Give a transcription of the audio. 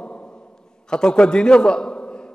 Xaṭer akk ad d-tiniḍ.